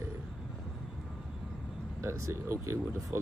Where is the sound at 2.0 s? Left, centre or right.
Right.